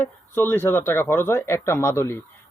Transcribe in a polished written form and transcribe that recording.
40,000 টাকা খরচ হয় একটা মাদুলি।